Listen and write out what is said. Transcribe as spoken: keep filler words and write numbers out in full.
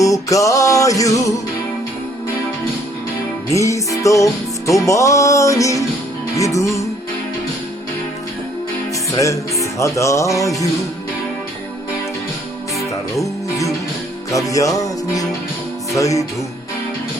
Блукаю, містом в тумані іду, все згадаю, старую кав'ярню зайду.